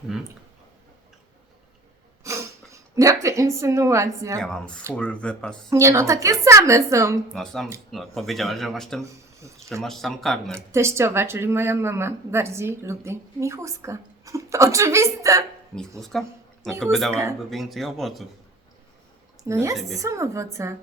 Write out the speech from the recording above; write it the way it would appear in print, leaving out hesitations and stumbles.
Jakie insynuacje? Ja mam full wypas. Nie no, takie same są. No sam, no powiedziała, że masz sam karmel. Teściowa, czyli moja mama, bardziej lubi Michuska. Oczywiste. Michuska? No to by Michuska. dałaby więcej owoców. Dla No jest, ciebie. są owoce.